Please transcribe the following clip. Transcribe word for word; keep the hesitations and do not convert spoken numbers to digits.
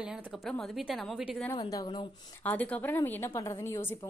கல்யாணத்துக்கு அப்புறம் மதுமிதா நம்ம வீட்டுக்கு தானே வந்தாகணும், அதுக்கப்புறம் நம்ம என்ன பண்றதுன்னு யோசிப்போம்.